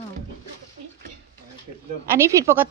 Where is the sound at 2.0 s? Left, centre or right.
Centre.